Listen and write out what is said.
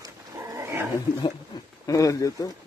Oh, dito.